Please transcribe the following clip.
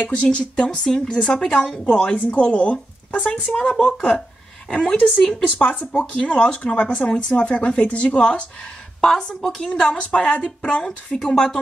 Gente, tão simples, é só pegar um gloss incolor, passar em cima da boca. É muito simples, passa pouquinho, lógico, não vai passar muito, senão vai ficar com efeito de gloss. Passa um pouquinho, dá uma espalhada e pronto, fica um batom.